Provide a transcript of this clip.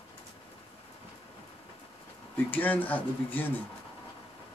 Begin at the beginning.